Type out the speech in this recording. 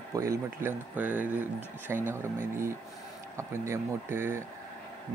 இப்போ ஹெல்மெட்டில் வந்து இப்போ இது ஷைன் ஆகிற மாரி, அப்புறம் இந்த எமௌண்ட்டு.